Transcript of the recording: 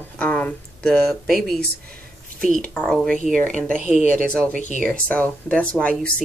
The baby's feet are over here and the head is over here. So that's why you see